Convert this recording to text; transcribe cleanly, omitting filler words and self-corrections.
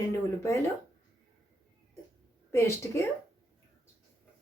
2 ఉల్లిపాయలు పేస్ట్కి.